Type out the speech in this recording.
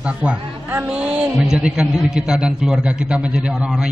Takwa. Amin. Menjadikan diri kita dan keluarga kita menjadi orang-orang.